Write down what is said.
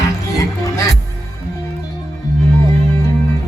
อีก นะ